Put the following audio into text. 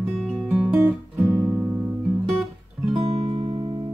(no speech)